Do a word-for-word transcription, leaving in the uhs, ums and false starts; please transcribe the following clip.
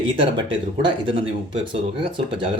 ಈ ಥರ ಬಟ್ಟೆ ಇದ್ರೂ ಕೂಡ ಇದನ್ನು ನೀವು ಉಪಯೋಗಿಸೋವಾಗ ಸ್ವಲ್ಪ ಜಾಗ್ರತೆ.